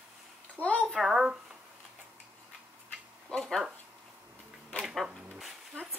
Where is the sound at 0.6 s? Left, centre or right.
Right.